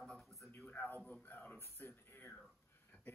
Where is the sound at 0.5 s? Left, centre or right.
Centre.